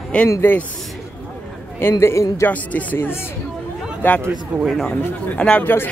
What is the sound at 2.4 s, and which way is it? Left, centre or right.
Speech, left.